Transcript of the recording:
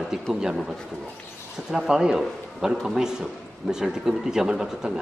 Paleolitikum zaman Batu Tua. Setelah Paleo baru ke Meso. Mesolitikum itu zaman Batu Tengah.